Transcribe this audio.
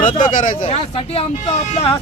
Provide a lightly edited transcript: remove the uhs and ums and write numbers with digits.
रद्द करायचा आहे. यासाठी आमचा आपला हा.